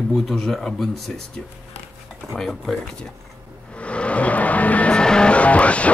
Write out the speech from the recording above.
Будет уже об инцесте в моем проекте.